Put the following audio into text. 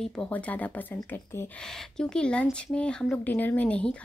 बहुत ज़्यादा पसंद करते हैं, क्योंकि लंच में हम लोग डिनर में नहीं।